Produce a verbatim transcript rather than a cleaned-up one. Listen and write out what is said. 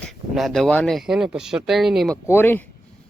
અને આ દવાને છે ને પછી ચટાણીને એમાં કોરી.